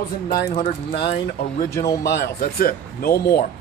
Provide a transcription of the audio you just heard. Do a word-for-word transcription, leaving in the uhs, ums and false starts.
nine hundred nine original miles. That's it, no more.